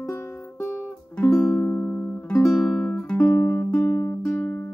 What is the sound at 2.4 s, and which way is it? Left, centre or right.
Music, centre.